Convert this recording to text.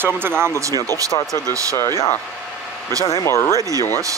Zometeen aan, dat is nu aan het opstarten. Dus ja, we zijn helemaal ready, jongens.